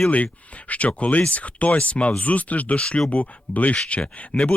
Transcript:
Що колись хтось мав зустріч до шлюбу ближче. Не